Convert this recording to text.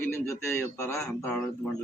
ನಿಮ್ಮ ಜೊತೆ ಇರ್ತಾರ ಅಂತ ಆಡಳಿತ ಮಂಡಳಿ.